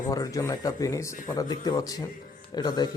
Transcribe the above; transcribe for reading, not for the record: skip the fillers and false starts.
ব্যবহারের জন্য একটা পেনিস আপনারা দেখতে পাচ্ছেন। এটা দেখেন।